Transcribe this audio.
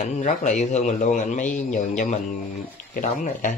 Ảnh rất là yêu thương mình luôn, ảnh mới nhường cho mình cái đống này đây.